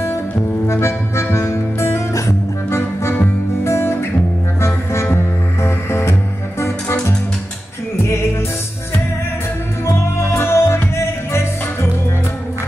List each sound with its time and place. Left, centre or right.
0.7 s music: left
2.8 s music: left
9.8 s music: left